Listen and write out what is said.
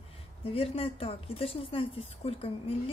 Наверное, так. Я даже не знаю здесь сколько миллилитров.